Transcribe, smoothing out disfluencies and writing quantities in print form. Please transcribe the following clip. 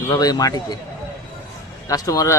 এভাবে মাটিতে কাস্টমাররা।